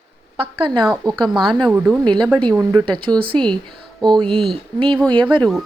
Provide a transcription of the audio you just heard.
పక్కన ఒక మానవుడు నిలబడి ఉండుట చూసి, ఓయి, నీవు ఎవరు?